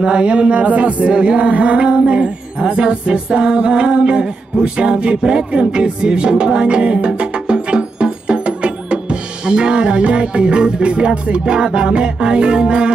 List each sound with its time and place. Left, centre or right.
0.0 s music: right